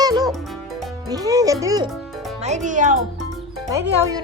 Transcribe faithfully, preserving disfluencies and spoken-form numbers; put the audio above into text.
ลูก นี่อย่าดื้อ ไม้เดียว ไม้เดียวอยู่